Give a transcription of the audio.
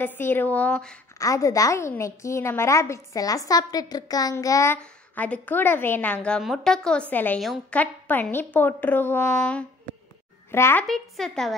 சீருவோம். அதுதான் இன்னைக்கு நம்ம ரேபிட்ஸ் எல்லாம் சாப்பிட்டுட்டு இருக்காங்க. அது கூடவே நாங்கள் முட்டைக்கோசலையும் கட் பண்ணி போட்டுருவோம். ரேபிட்ஸை தவிர.